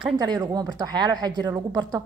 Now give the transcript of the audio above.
Akhrin kaliya laguma barto, waxyaala waxaa jira lagu barto.